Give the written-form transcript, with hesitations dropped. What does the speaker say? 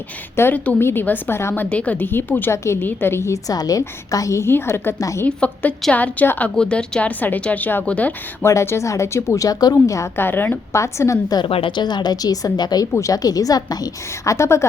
तर तुम्ही दिवसभरामध्ये कधीही पूजा केली तरीही चालेल, काहीही हरकत नाही. फक्त 4च्या अगोदर, 4 साडेचारच्या अगोदर वडाच्या झाडाची पूजा करून घ्या, कारण 5 नंतर वडाच्या झाडाची संध्याकाळी पूजा केली जात नाही. आता बघा.